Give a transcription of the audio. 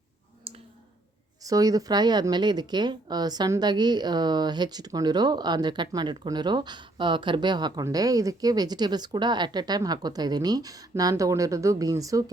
So ಇದು fry ಆದಮೇಲೆ ಇದಕ್ಕೆ ಸಣ್ಣದಾಗಿ ಹೆಚ್ಚಿಟ್ಕೊಂಡಿರೋ, ಅಂದರೆ ಕಟ್ ಮಾಡಿಟ್ಕೊಂಡಿರೋ ಕರಿಬೇವು ಹಾಕ್ಕೊಂಡೆ. ಇದಕ್ಕೆ ವೆಜಿಟೇಬಲ್ಸ್ ಕೂಡ at A time ಹಾಕೋತಾ ಇದ್ದೀನಿ. ನಾನು ತೊಗೊಂಡಿರೋದು ಬೀನ್ಸು.